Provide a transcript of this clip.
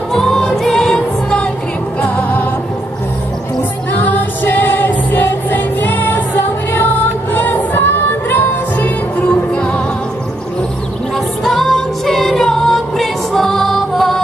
Будет сталь крепка. Пусть наше сердце не замрет, не задрожит рука. Настал черед, пришла.